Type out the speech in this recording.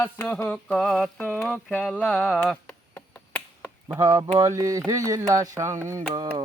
কত খেলা ভবলীলা সঙ্গ।